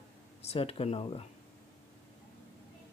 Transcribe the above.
Set करना होगा।